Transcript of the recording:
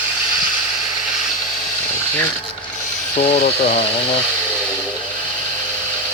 Ну, 40, ага, воно.